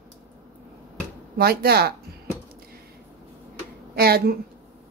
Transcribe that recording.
Like that. Add